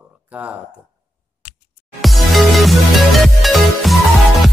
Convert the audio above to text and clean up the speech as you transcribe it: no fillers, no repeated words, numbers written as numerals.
Wabarakatuh.